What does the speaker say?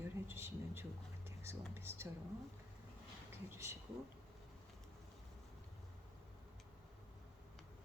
해주시면 좋을 것 같아요. 그래서 원피스처럼 이렇게 해주시고.